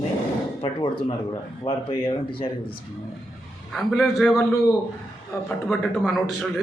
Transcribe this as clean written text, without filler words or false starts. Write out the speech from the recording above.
పట్టుబడుతున్నారు కూడా, వారిపై ఎలాంటి చర్యలు తీసుకున్నారు? అంబులెన్స్ డ్రైవర్లు పట్టుబడ్డట్టు మా నోటీసులో లేదు.